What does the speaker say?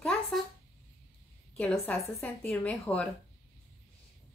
Casa, que los hace sentir mejor.